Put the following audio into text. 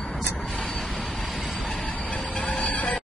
(no speech)